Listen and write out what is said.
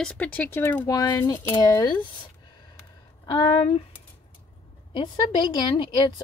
This particular one is, it's a big one. It's